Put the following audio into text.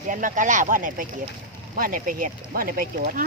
เดือนมกราบ่ไหนไปเก็บบ่ไหนไปเฮ็ดบ่ไหนไปโจด